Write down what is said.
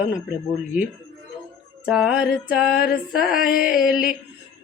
આપણે બોલીએ. ચાર ચાર સહેલી.